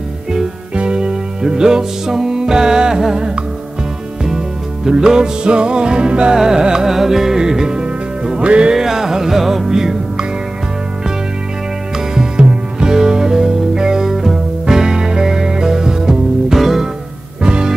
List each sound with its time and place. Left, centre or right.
0.7 s music: right
4.2 s music: centre
6.3 s music: centre
8.7 s music: centre
12.1 s music: centre
17.4 s music: right